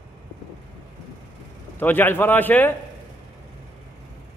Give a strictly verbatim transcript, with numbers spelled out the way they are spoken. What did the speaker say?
توجع الفراشة.